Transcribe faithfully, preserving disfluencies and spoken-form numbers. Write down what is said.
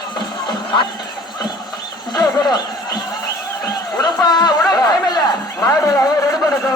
உடுப்பா உட டைம் இல்ல. மாடு ரெடி பண்ண.